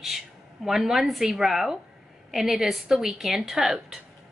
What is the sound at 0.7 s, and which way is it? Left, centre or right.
A woman's voice, centre.